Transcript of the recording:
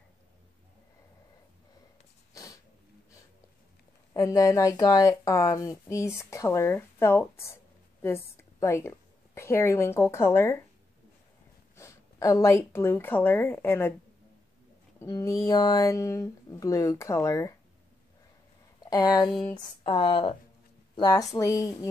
And then I got these color felts, this like periwinkle color, a light blue color, and a neon blue color. And lastly, you